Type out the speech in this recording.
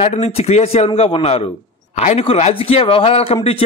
నాటి నుంచి క్రియాశీలంగా ఉన్నారు. ఆయనకు రాజకీయ వ్యవహారాల కమిటీ.